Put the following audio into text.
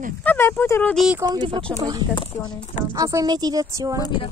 Vabbè, poi te lo dico, non ti Io faccio preoccupare. meditazione intanto. Ah, fai meditazione.